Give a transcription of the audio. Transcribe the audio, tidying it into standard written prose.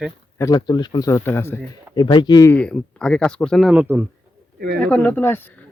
1,40,50,000 টাকা আছে। এই ভাই কি আগে কাজ করছেন না নতুন? এখন নতুন আসছে।